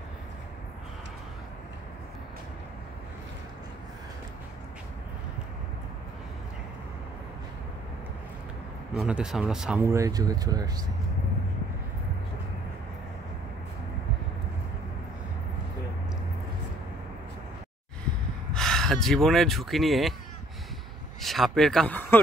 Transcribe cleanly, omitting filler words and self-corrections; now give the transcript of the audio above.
মনে হচ্ছে আমরা সামুরাই যুগে চলে আসছি। জীবনের ঝুঁকি নিয়ে সাপের কামড়।